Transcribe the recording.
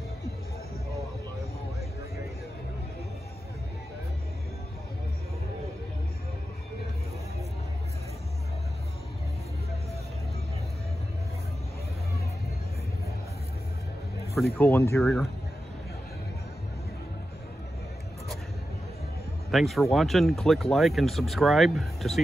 Pretty cool interior. Thanks for watching. Click like and subscribe to see